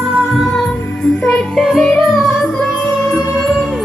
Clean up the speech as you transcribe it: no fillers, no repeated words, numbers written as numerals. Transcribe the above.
தொட்டுவிட ஆசை.